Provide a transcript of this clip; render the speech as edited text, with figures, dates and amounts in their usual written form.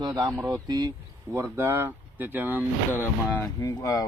अमरावती, वर्धा, त्याच्यानंतर.